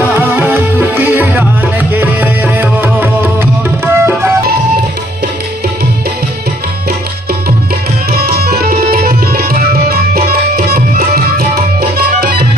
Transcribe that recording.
दुखीड़ा ने घेरे ओ।